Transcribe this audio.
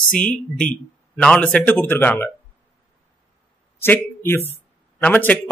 C, D 4 set கொடுத்துருக்காங்க. Check if நம்ம check.